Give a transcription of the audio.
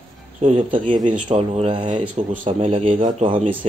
तो जब तक ये भी इंस्टॉल हो रहा है, इसको कुछ समय लगेगा, तो हम इसे।